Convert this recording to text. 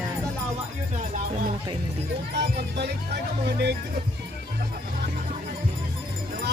Wala mga kainan dito. Pagbalik tayo mga negro.